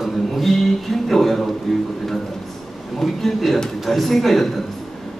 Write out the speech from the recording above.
で模擬検定をやろうということだったんです。模擬検定やって大正解だったんです。